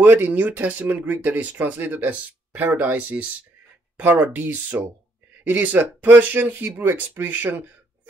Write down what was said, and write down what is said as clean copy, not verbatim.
Word in New Testament Greek that is translated as paradise is paradiso. It is a Persian Hebrew expression.